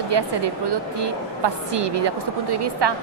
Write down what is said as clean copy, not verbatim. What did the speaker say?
Di essere dei prodotti passivi, da questo punto di vista.